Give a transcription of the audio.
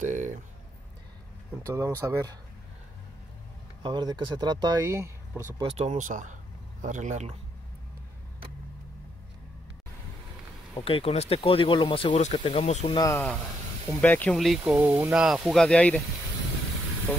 Entonces vamos a ver de qué se trata y por supuesto vamos a arreglarlo. Ok, con este código lo más seguro es que tengamos un vacuum leak o una fuga de aire.